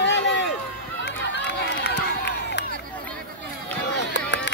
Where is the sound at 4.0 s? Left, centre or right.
Left.